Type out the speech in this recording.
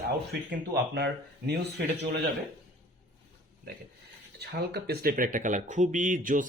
Outfit কিন্তু আপনার news ফিডে চলে যাবে। দেখেন, হালকা পেস্ট টাইপের একটা কালার, খুবই জোস।